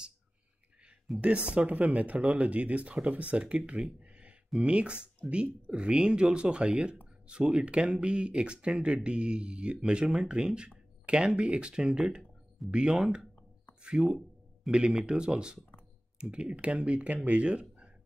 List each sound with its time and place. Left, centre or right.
1.2 s speech: right
3.8 s a sound: right
4.6 s speech: right
12.6 s speech: centre
12.9 s speech: centre